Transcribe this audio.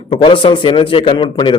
இப்போ கொலஸ்ட்ரால்ஸ் எனர்ஜியை கன்வெர்ட் பண்ணிடுது.